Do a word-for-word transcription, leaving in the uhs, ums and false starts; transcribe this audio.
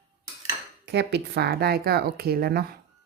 แค่ปิดฝาได้ก็โอเคแล้วเนาะ